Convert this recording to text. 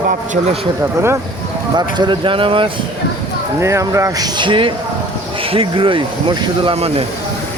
বাপ ছেলে সেটা তো না, বাপ ছেলে জানামাজ নিয়ে আমরা আসছি শীঘ্রই মসজিদুল আমানে।